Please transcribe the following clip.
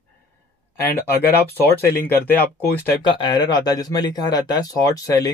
And अगर आप short selling करते हैं आपको इस टाइप का एरर आता है जिसमें लिखा रहता है शॉर्ट सेलिंग।